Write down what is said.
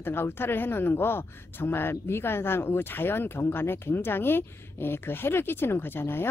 울타리를 해놓는 거 정말 미관상 자연 경관에 굉장히 그 해를 끼치는 거잖아요.